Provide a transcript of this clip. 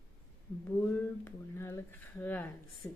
Boul pou n al kraze.